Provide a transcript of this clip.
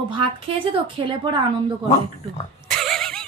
ও ভাত খেয়েছে তো, খেলে পরে আনন্দ করে একটু।